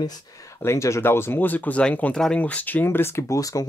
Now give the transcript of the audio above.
Além de ajudar os músicos a encontrarem os timbres que buscam.